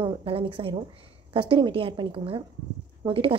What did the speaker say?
நல்லா மிக்ஸ் ஆயிரும். கஸ்தூரி மெட்டி ஆட் பண்ணிக்கோங்க. உங்கள்கிட்ட.